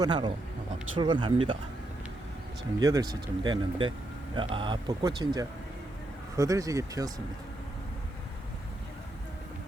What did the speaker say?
출근하러 출근합니다. 지금 8시쯤 됐는데, 야, 벚꽃이 이제 흐드러지게 피었습니다.